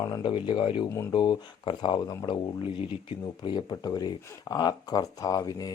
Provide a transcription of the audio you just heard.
കാണേണ്ട വലിയ കാര്യവുമുണ്ടോ? കർത്താവ് നമ്മുടെ ഉള്ളിലിരിക്കുന്നു. പ്രിയപ്പെട്ടവരെ, ആ കർത്താവിനെ.